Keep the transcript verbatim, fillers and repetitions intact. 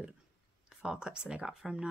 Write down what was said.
Fall clips that I got from